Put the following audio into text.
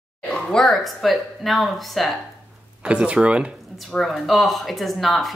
It works, but now I'm upset. Because it's ruined? It's ruined. Oh, it does not feel.